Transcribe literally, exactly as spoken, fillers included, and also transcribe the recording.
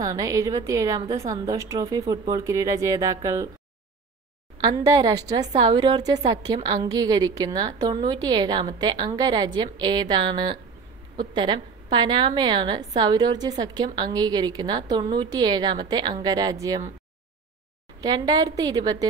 ആണ് എഴുപത്തിയേഴാമത് Santhosh trophy football കിരീട ജേതാക്കൾ. അന്താരാഷ്ട്ര സൗരോർജ സഖ്യം അംഗീകരിക്കുന്ന തൊണ്ണൂറ്റിയേഴാമത്തെ അംഗരാജ്യം ഏതാണ്? ഉത്തരം പനാമയാണ് സൗരോർജ സഖ്യം അംഗീകരിക്കുന്ന തൊണ്ണൂറ്റിയേഴാമത്തെ അംഗരാജ്യം. രണ്ടായിരത്തി ഇരുപത്തി.